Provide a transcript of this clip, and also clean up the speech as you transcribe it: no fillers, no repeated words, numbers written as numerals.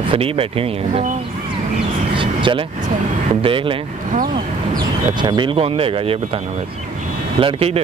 Free बैठी हुई हैं इधर। चलें, देख लें। हाँ। अच्छा, बिल कौन देगा ये बताना वैसे? लड़के ही दे।